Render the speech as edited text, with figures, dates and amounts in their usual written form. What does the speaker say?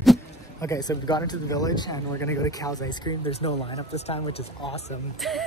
Okay, so we've got into the village and we're gonna go to Cow's Ice Cream. There's no lineup this time, which is awesome.